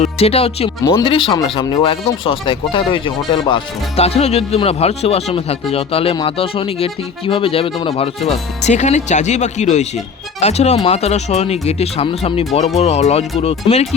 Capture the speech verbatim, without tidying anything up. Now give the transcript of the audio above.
সেটা হচ্ছে মন্দিরের সামনাসামনি ও একদম সস্তায় কোথায় রয়েছে হোটেল বা আশ্রম। তাছাড়াও যদি তোমরা ভারত সেবা আশ্রমে থাকতে যাও, তাহলে মা তারা সরণি গেট থেকে কিভাবে যাবে তোমরা ভারত সেবা আশ্রম, সেখানে চার্জে বা কি রয়েছে? তাছাড়াও মা তারা সরণি গেটের সামনাসামনি বড় বড় লজগুলো রুমের কি।